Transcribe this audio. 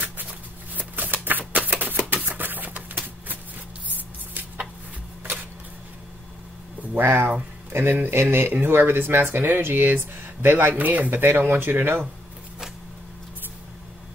Wow. And then and whoever this masculine energy is, they like men, but they don't want you to know.